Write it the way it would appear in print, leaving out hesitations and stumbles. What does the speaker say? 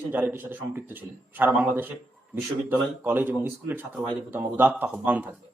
যারা এটির সাথে সম্পৃক্ত ছিলেন। সারা বাংলাদেশের বিশ্ববিদ্যালয়, কলেজ এবং স্কুলের ছাত্র ভাইদের প্রতি আমার উদাত্ত আহ্বান থাকবে।